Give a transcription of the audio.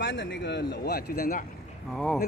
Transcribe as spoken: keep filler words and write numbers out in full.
班的那个楼啊，就在那儿。哦。